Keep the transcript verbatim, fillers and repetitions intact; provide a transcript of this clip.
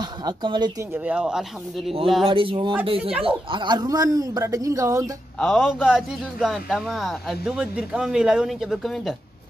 Akka maletti hin cabe yaa alhamdulillah. Waan duraa dhiisi homaan beektu. Arrumaan baradhanyiin gaafa wanta. Awoo gaatiitus gaan dhamaa duuba dirqama miilaa yoon hin cabe akkamiin ta'a?